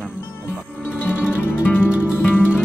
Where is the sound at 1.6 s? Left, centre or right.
Left.